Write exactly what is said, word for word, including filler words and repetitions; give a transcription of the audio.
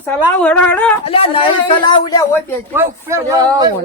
સલાહ હેડો હેડો. અલ્યા નહીં સલાહ ઉલ્યા ઓય બેસી. ઓય ઉપર, ઓય, ઓય.